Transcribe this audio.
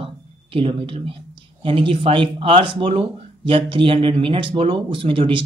Kilometre में। यानी कि 5 आवर्स बोलो या 300 मिनट्स बोलो, उसमें जो